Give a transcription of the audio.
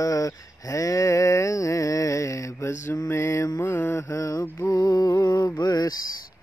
है बज़्मे महबूब।